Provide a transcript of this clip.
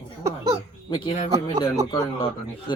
ก็ว่าอยู่เมื่อกี้ถ้าพี่ไม่เดินมันก็ยังรอตัวนี้ขึ้น